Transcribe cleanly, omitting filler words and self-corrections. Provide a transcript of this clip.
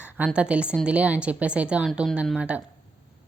అంతా తెలిసిందిలే అని చెప్పేసి అయితే అంటుందన్నమాట.